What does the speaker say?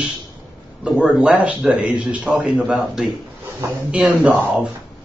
The word last days is talking about the end of.